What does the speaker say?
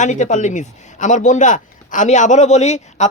নিতে পারলে মিস। আমার বোনরা, আমি আবারও বলি।